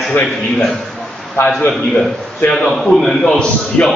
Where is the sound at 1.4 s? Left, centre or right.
Left.